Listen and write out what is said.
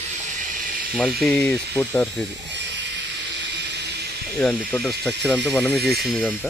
Multi sport turf ఇది. ఇదండి total structure అంతా మనమే చేసింది ఇదంతా.